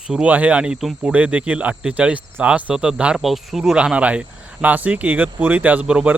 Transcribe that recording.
सुरू आहे आणि इथून पुढे देखील 48 तास सततधार पाऊस सुरू राहणार आहे. नाशिक, इगतपुरी, त्याचबरोबर.